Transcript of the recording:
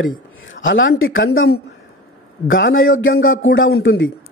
అలాంటి కందం గానయోగ్యంగా కూడా ఉంటుంది.